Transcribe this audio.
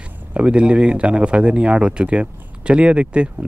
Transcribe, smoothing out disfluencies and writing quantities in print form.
अभी दिल्ली भी जाने का फ़ायदा नहीं, 8 बज चुके हैं। चलिए देखते।